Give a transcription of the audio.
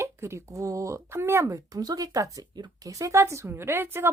그리고 판매한 물품 소개까지 이렇게 세 가지 종류를 찍어.